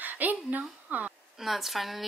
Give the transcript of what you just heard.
Enough. Now it's finally